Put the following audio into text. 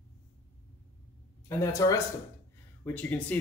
And that's our estimate, which you can see.